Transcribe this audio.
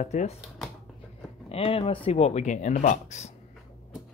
This, and let's see what we get in the box.